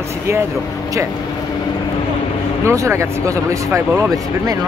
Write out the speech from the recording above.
Dietro, cioè non lo so ragazzi cosa volesse fare Pau Lopez, per me non